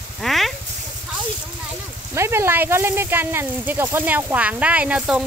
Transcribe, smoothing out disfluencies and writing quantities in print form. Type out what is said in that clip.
ฮะ เขาอยู่ตรงนั้นน่ะ ไม่เป็นไรก็เล่นด้วยกันนั่นเจกับก็แนวขวางได้แนวตรง